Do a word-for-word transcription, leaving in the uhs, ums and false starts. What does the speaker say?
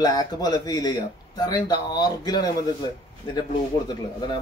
Black പോലെ feel ചെയ്യുക. അത്രയും ഡാർക്കിലാണ് ഞാൻ വന്നിട്ടുള്ളത് ഇതിന്റെ ബ്ലൂ കൊടുത്തിട്ടുള്ളത്. അതാണ്.